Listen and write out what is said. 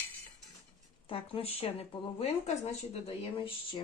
Так, ну ще не половинка, значить, додаємо ще.